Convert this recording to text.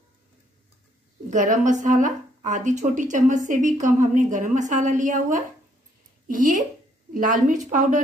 गरम मसाला आधी छोटी चम्मच से भी कम हमने गरम मसाला लिया हुआ है। ये लाल मिर्च पाउडर।